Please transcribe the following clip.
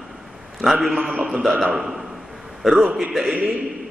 Nabi Muhammad pun tak tahu. Roh kita ini.